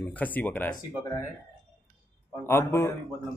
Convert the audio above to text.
खस्सी बकरा है। खस्सी बकरा है। और अब।